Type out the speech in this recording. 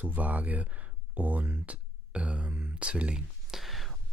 Waage und Zwilling.